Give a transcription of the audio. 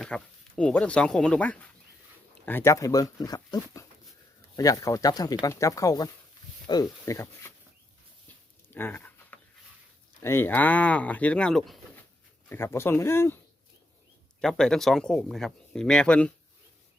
นะครับโอ้บ่ทั้งสองโคมมันดูมา ให้จับให้เบิ้งนะครับอึ๊บ ประหยัดเขาจับทางผิดก่อนจับเข้าก่อน เออนี่ครับ นี่ ยืนงามลูก นะครับบ่ส้นบ่ยัง จับไปทั้งสองโคมนะครับนี่แม่เพิ่น